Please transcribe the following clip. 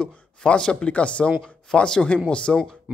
Fácil aplicação, fácil remoção.